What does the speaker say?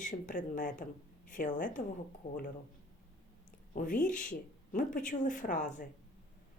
Іншим предметом фіолетового кольору. У вірші ми почули фрази.